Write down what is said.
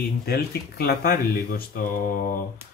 Intel και κλατάρει λίγο στο.